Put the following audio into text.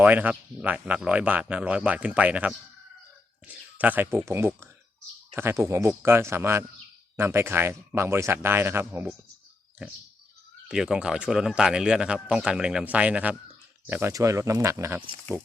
อยนะครับหลักร้อยบาทนะ100 บาทขึ้นไปนะครับ ถ้าใครปลูกผงบุก ถ้าใครปลูกหัวบุกก็สามารถนำไปขายบางบริษัทได้นะครับ หัวบุก ประโยชน์ของเขาช่วยลดน้ำตาลในเลือดนะครับ ป้องกันมะเร็งลำไส้นะครับ แล้วก็ช่วยลดน้ำหนักนะครับปลูก